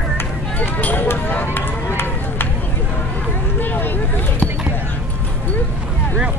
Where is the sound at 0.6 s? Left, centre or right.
Left.